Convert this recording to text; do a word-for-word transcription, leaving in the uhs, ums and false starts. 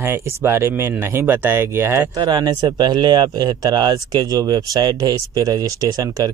है इस बारे में नहीं बताया गया है। कतर आने से पहले आप एहतराज़ के जो वेबसाइट है इस पर रजिस्ट्रेशन कर।